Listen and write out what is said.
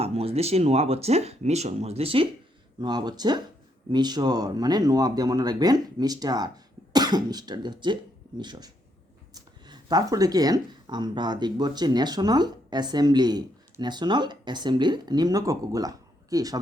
মজলিসি NOAB হচ্ছে মিশর, মজলিসি NOAB হচ্ছে মিশর, মানে নোয়াব দিয়ে মনে রাখবেন মিস্টার, মিস্টার দিয়ে হচ্ছে মিশর। তারপর দেখেন আমরা দেখব হচ্ছে national assembly, national অ্যাসেম্বলির নিম্নকক্ষগুলা কি।